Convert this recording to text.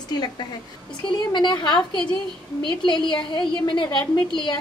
लगता है। इसके लिए मैंने ½ kg meet ले लिया है। ये मैंने रेड मीट लिया।